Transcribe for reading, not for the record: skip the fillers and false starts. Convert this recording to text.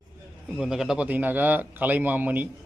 இப்போ இந்த கட்டை பார்த்தீங்கன்னாக்கா கலைமாமணி.